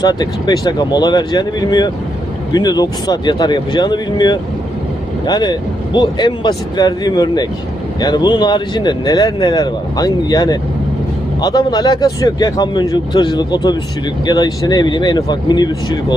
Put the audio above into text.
Saatte 45 dakika mola vereceğini bilmiyor. Günde 9 saat yatar yapacağını bilmiyor. Yani bu en basit verdiğim örnek. Yani bunun haricinde neler neler var. Yani adamın alakası yok ya kamyonculuk, tırcılık, otobüsçülük ya da işte ne bileyim en ufak minibüsçülük.